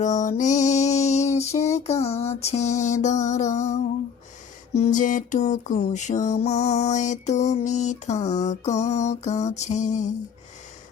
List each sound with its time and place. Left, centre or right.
0.0 s mantra: left